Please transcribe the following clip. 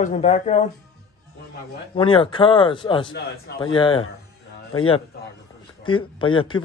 In the background? One of my what? One of your cars. No, it's not my car. No, but yeah, people.